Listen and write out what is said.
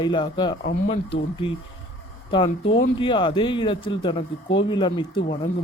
வாயிலாக அம்மன் தோன்றி தான் தோன்றிய அதே இடத்தில் தனக்கு கோவில் அமைத்து வணங்கும்.